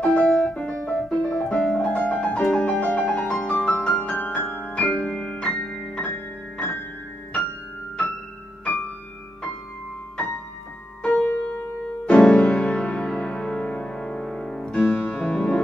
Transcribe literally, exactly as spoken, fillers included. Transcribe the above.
(no speech)